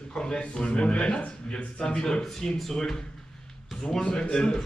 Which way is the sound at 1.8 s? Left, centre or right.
Centre.